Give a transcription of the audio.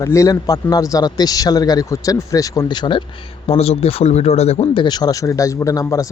Linen partner যারা 23 সালের গাড়ি খুঁজছেন ফ্রেশ কন্ডিশনের, মনোযোগ দিয়ে ফুল ভিডিওটা দেখুন। দেখে সরাসরি ড্যাশবোর্ডে নাম্বার আছে।